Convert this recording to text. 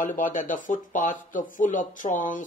All about that the footpaths full of throngs.